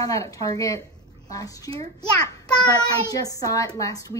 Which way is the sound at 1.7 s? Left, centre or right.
Right.